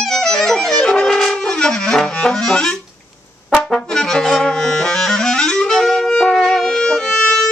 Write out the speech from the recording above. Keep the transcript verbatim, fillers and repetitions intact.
(no speech)